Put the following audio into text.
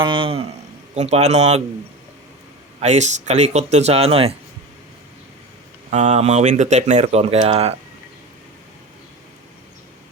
Kung paano ayos kalikot dun sa ano eh. Mga window type na aircon kaya.